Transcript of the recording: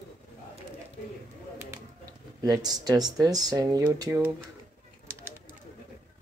Let's test this in YouTube.